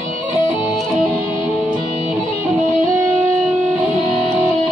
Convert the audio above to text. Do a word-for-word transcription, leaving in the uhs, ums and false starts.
(no speech)